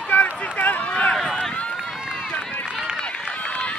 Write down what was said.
Got it, she's got it.